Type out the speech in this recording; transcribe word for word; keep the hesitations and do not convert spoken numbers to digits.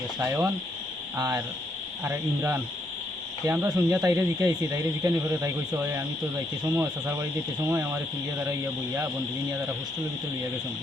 সায়ন আর আর ইমরান। তে আমরা শুনিয়া তাইরে জিকাইছি, তাইরে জিকানি পরে তাই কইছে, "ওই আমি তো যাইতে সময়, চাচার বাড়ি যাইতে সময় আমার তুলিয়া তারা ইয়া বইয়া বন্দি নিয়া তারা হোস্টেলের ভিতরে লইয়া গেছেন।